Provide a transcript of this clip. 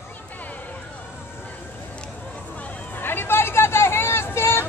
Anybody got their hands?